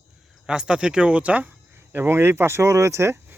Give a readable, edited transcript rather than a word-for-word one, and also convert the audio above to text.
রাস্তা থেকেও ওচা, এবং এই পাশেও রয়েছে।